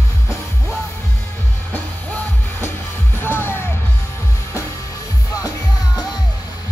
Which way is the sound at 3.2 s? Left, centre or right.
Left.